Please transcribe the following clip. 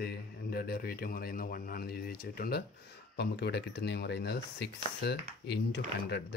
എന്റെ ഡെറിവേറ്റീവ് എന്ന് പറയുന്നത് 1 ആണെന്ന് എഴുതി വെച്ചിട്ടുണ്ട്. അപ്പോൾ നമുക്കിവിടെ കിട്ടുന്നതെന്ന് പറയുന്നത് 6 into 100.